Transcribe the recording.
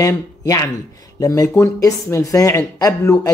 يعني لما يكون اسم الفاعل قبله.